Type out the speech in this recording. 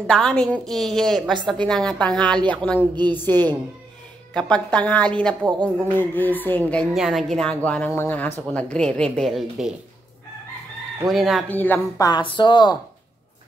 Daming ihi, basta tinangatanghali ako ng gising. Kapag tanghali na po akong gumigising, ganyan ang ginagawa ng mga aso ko, nagre-rebelde. Kunin natin yung lampaso.